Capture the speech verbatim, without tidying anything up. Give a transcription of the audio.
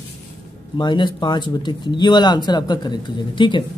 Minus पाँच बटे तीन, ये वाला आंसर आपका करेक्ट हो जाएगा, ठीक है।